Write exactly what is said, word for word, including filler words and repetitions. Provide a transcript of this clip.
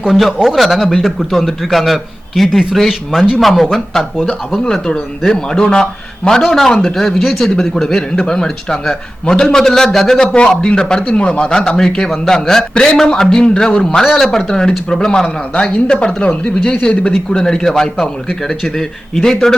கொஞ்சம் ஓவரா தாங்க பில்டப் கொடுத்து வந்துட்டு இருக்காங்க. கீர்த்தி சுரேஷ், மஞ்சிமா மோகன், தற்போது அவங்கள தொடர்ந்து மடோனா. மடோனா வந்துட்டு விஜய் சேதுபதி கூடவே ரெண்டு படம் நடிச்சிட்டாங்க. முதல் முதல்ல கககப்போ அப்படின்ற படத்தின் மூலமா தான் தமிழுக்கே வந்தாங்க. பிரேமம் அப்படின்ற ஒரு மலையாள படத்துல நடிச்சு பிரபலமானதுனால தான் இந்த படத்துல வந்துட்டு விஜய் சேதுபதி கூட நடிக்கிற வாய்ப்பு அவங்களுக்கு கிடைச்சது. இதை தொடர்ந்து.